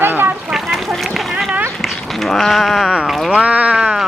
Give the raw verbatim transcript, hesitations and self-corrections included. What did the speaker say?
ได้ยาวกว่ากันคนนั้นชนะนะ ว้าว ว้าว